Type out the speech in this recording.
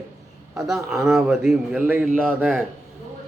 அதான் அனவதி, எல்லையில்லாத.